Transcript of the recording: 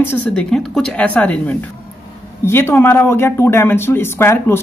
से देखें तो कुछ ऐसा अरेंजमेंट। ये तो हमारा हो गया 2 dimensional square close.